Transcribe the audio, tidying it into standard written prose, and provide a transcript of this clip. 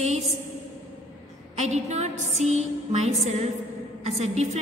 Says, I did not see myself as a different.